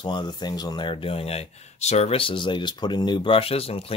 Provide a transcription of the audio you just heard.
One of the things when they're doing a service is they just put in new brushes and clean.